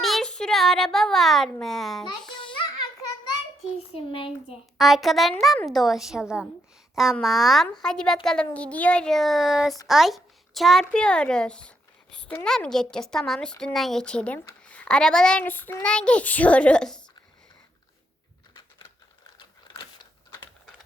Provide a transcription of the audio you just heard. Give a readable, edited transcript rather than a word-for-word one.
Bir sürü araba varmış. Bence onu arkadan kesin bence. Arkalarından mı dolaşalım? Tamam. Hadi bakalım gidiyoruz. Ay çarpıyoruz. Üstünden mi geçeceğiz? Tamam, üstünden geçelim. Arabaların üstünden geçiyoruz.